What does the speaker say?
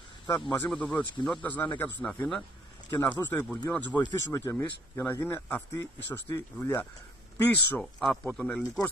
Θα μαζί με τον πρόεδρο της κοινότητας να είναι κάτω στην Αθήνα και να έρθουν στο Υπουργείο να τους βοηθήσουμε κι εμείς για να γίνει αυτή η σωστή δουλειά. Πίσω από τον ελληνικό